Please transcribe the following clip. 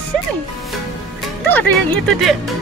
Sini. Tuh ada yang itu, Dek.